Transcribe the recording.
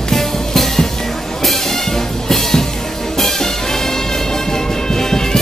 (no speech)